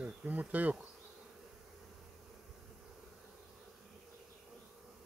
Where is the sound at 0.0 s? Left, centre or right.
Right.